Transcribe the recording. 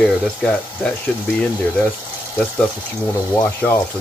That shouldn't be in there. That's stuff that you want to wash off. So